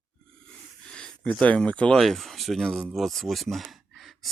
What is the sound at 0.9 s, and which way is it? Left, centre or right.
Speech, centre.